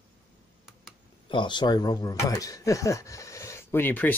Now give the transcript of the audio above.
Oh, sorry, wrong remote. When you press